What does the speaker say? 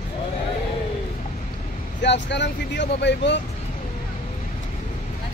Siap, sekarang video Bapak Ibu.